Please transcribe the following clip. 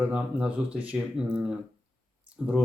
На зустрічі.